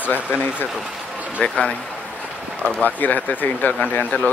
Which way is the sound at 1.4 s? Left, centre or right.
Left.